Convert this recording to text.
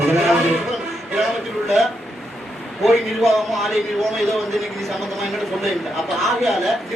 கிராமத்தில் உள்ள கோயில் நிர்வாகமோ ஆலய நிர்வாகமோ ஏதோ வந்து இன்னைக்கு இது சம்பந்தமா என்னோட சொல்ல இல்லை. அப்ப ஆகையால.